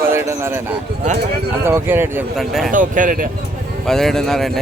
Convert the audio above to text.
17.5 అంతా ఒకే రేటు చెప్తుంటే? ఒకే రేటే. 17.5 అండి.